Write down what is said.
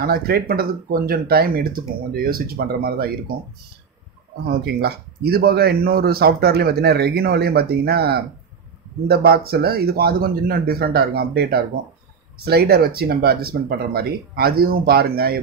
ஆனால் க்ரியேட் பண்ணுறதுக்கு கொஞ்சம் டைம் எடுத்துக்கும், கொஞ்சம் யோசிச்சு பண்ணுற மாதிரி தான் இருக்கும். ஓகேங்களா? இது போக இன்னொரு சாஃப்ட்வேர்லேயும் பார்த்தீங்கன்னா ரெகினோலேயும் பார்த்தீங்கன்னா இந்த பாக்ஸில் அது கொஞ்சம் இன்னும் டிஃப்ரெண்ட்டாக இருக்கும், அப்டேட்டாக இருக்கும். ஸ்லைடர் வச்சு நம்ம அட்ஜஸ்ட்மெண்ட் பண்ணுற மாதிரி அதுவும் பாருங்கள்.